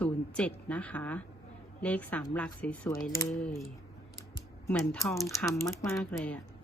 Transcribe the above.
07 นะคะ เลข3หลักสวยๆเลย เหมือนทองคำมากๆเลยอะ